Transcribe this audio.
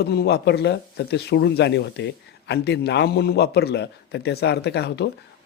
म्हणून वापरलं तर ते सोडून जाणे होते आणि ते नाम म्हणून वापरलं तर त्याचा अर्थ काय होतो?